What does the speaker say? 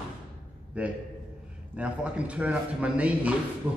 There. Now if I can turn up to my knee here,